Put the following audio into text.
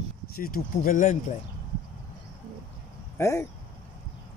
Si tu puve lentle. Eh?